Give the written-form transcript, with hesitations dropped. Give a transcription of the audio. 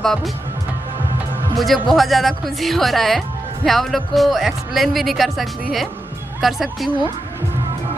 बाबू। मुझे बहुत ज़्यादा खुशी हो रहा है, मैं आप लोग को एक्सप्लेन भी नहीं कर सकती हूँ।